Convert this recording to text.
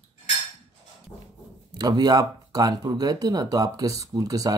अभी आप कानपुर गए थे ना, तो आपके स्कूल के सारे।